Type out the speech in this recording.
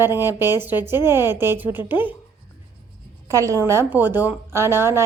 பாருங்கள், பேஸ்ட் வச்சு தேய்ச்சி விட்டுட்டு கழுவுனா போதும். ஆனால் நான்